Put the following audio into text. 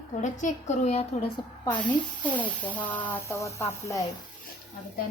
थोडं चेक करूया, थोडंसं पाणी सोडायचं. हा तवा तापला आहे आता. त्या.